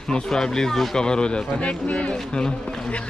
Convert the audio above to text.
Most probably zoo cover हो जाता है, है ना।